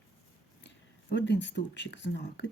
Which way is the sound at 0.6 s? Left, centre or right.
Left.